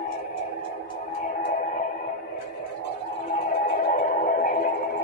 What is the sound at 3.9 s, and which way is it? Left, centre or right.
Music, left.